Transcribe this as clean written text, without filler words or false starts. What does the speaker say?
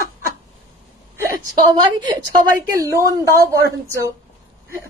সবাই সবাইকে লোন দাও বরঞ্চ।